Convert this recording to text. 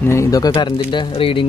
ഇതൊക്കെ കറണ്ടിന്റെ റീഡിങ്.